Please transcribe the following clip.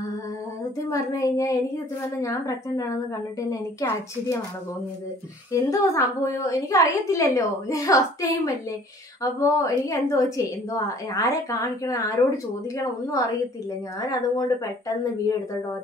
സത്യം പറഞ്ഞു കഴിഞ്ഞാൽ എനിക്ക് സത്യം പറഞ്ഞാൽ ഞാൻ പ്രഗ്നന്റ് ആണെന്ന് കണ്ടിട്ട് തന്നെ എനിക്ക് ആശ്ചര്യമാണ് തോന്നിയത്. എന്തോ സംഭവം എനിക്കറിയത്തില്ലല്ലോ, ഞാൻ ഫസ്റ്റ് ടൈം അല്ലേ. അപ്പോൾ എനിക്ക് എന്തോ ആരെ കാണിക്കണം ആരോട് ചോദിക്കണം ഒന്നും അറിയത്തില്ല. ഞാൻ അതുകൊണ്ട് പെട്ടെന്ന് വീഡിയോ എടുത്തോട്ടോ.